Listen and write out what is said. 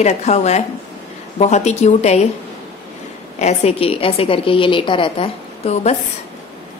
रखा हुआ है, बहुत ही क्यूट है ये, ऐसे करके ये लेटा रहता है। तो बस।